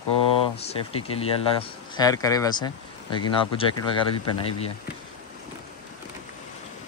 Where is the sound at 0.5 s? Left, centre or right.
Centre.